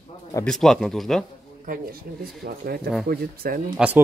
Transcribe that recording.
А бесплатно душ, да? Конечно, бесплатно. Это входит в цену. А сколько?